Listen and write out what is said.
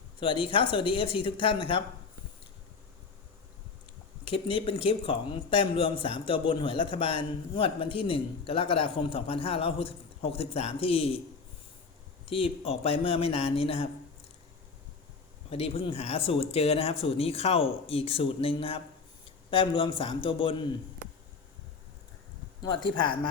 สวัสดีครับ สวัสดี FC ทุกท่านนะครับ คลิปนี้เป็นคลิปของแต้มรวม 3 ตัวบนหวยรัฐบาลงวดวันที่ 1 กรกฎาคม 2563 ที่ออกไปเมื่อไม่นานนี้นะครับ พอดีเพิ่งหาสูตรเจอนะครับ สูตรนี้เข้าอีกสูตรหนึ่งนะครับ แต้มรวม 3 ตัวบน งวดที่ผ่านมา